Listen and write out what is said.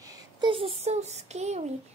This is so scary.